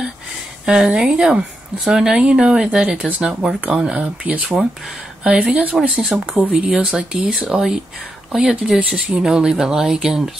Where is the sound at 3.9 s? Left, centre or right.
Right.